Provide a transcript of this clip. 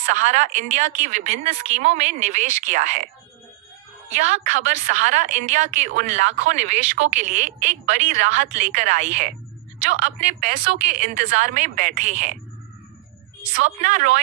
सहारा India की विभिन्न स्कीमों में निवेश किया है। यह खबर सहारा इंडिया के उन लाखों निवेशकों के लिए एक बड़ी राहत लेकर आई है, जो अपने पैसों के इंतजार में बैठे हैं। स्वप्ना रॉय।